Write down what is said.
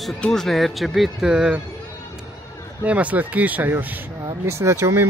Su tužne jer će bit, nema slatkiša još. A mislim da ćemo mi